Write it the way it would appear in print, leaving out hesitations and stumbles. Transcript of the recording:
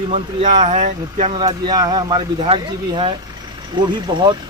मंत्री यहाँ है, नित्यानंद राय जी यहाँ है, हमारे विधायक जी भी हैं, वो भी बहुत।